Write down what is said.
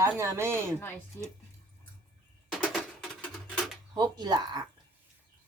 ามยาแม่ หน่อย10 หกอีหลา